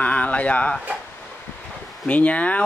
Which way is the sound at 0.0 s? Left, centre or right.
Left.